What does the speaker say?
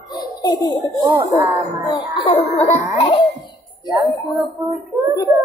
Oh amai-amai, yang kupu-kupu.